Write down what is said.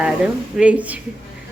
Veg.